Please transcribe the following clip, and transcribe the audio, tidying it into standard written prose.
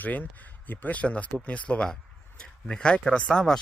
І пише наступні слова. Нехай краса ваша.